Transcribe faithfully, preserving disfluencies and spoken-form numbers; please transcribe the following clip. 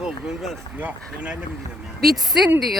Yok, dönelim diyorum yani. Bitsin diyor.